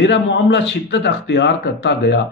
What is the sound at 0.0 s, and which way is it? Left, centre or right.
A man's voice, left.